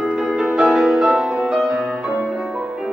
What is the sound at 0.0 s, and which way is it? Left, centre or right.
Music, centre.